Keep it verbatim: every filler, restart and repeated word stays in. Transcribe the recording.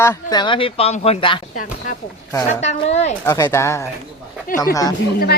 แสดงว่าพี่ป้อมคนดัง ตังครับผม ครับ รับตังเลย โอเคจ้าทำค่ะ สบาย.